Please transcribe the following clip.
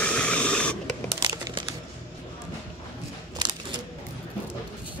(no speech)